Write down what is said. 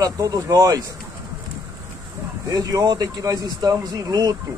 Para todos nós. Desde ontem que nós estamos em luto.